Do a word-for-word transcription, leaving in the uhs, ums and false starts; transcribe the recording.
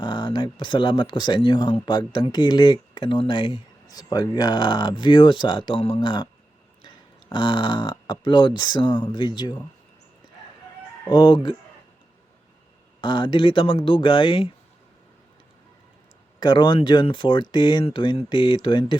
Uh, nagpasalamat ko sa inyong pagtangkilik kanunay sa pag-view uh, sa atong mga uh, uploads uh, video. Og uh, dili ta magdugay karon June fourteen, twenty twenty.